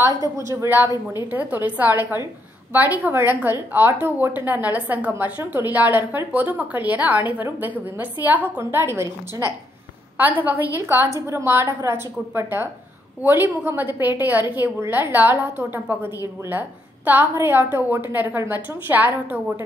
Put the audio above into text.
ஆயுத பூஜை விழாவை முன்னிட்டு தொழிற்சாலைகள், வணிக வளங்கள், ஆட்டோ ஓட்டுநர் நலசங்கம் மற்றும் தொழிலாளர்கள், பொதுமக்கள் என அனைவரும் வெகு விமர்சையாக கொண்டாடி வருகின்றனர். அந்த வகையில் காஞ்சிபுரம் மாநகராட்சிக்குட்பட்ட ஒலி முகமது பேட்டை அருகே உள்ள லாலா தோட்டம் பகுதியில் உள்ள தாமரை ஆட்டோ ஓட்டுநர்கள் மற்றும் ஷேர் ஆட்டோ ஓட்டுநர்.